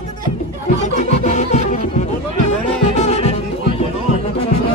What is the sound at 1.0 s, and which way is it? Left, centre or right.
Music, centre.